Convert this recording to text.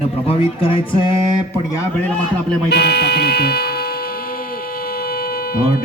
प्रभावित करायचंय, पण या वेळेला मात्र आपल्या मैदानात दाखल होतोय.